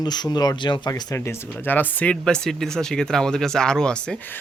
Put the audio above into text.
সুন্দর সুন্দর অরিজিনাল পাকিস্তানি ড্রেসগুলো যারা set by set নিতে চান সেক্ষেত্রে আমাদের কাছে আরও আছে।